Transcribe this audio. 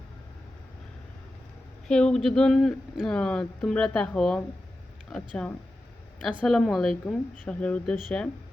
কেউ যদি তোমরা থাকো, আচ্ছা, আসসালামু আলাইকুম সকলের উদ্দেশ্যে।